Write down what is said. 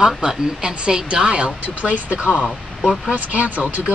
Talk button and say dial to place the call, or press cancel to go.